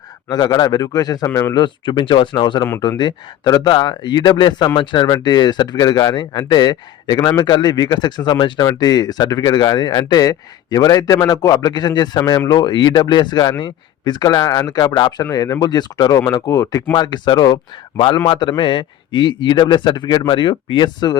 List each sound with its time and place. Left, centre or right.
0.3 s speech: left
1.3 s speech: left
1.5 s a man's voice: left
5.1 s speech: left
8.6 s speech: left
14.4 s speech: left
14.7 s speech: left
15.2 s speech: left
15.6 s speech: left
16.5 s speech: left
16.9 s a man's voice: left